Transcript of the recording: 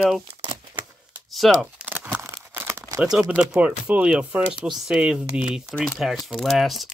So, let's open the portfolio first. We'll save the 3 packs for last.